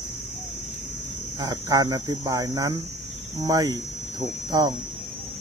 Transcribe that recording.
การอธิบายนั้นไม่ถูกต้อง